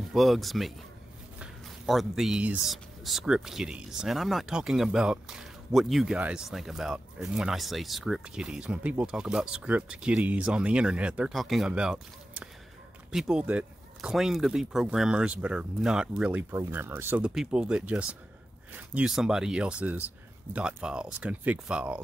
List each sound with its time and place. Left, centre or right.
0.1 s speech: centre